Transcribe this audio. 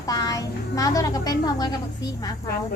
ตายหมาตัวนั้นก็เป็นพร้อมกันกับบักซีหมาเขา